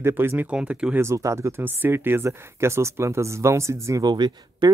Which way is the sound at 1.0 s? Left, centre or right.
Right.